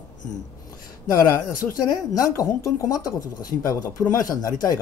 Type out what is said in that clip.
うん。だから、そしてね、なんか本当に困ったこととか心配事、プロマイスターになりたい。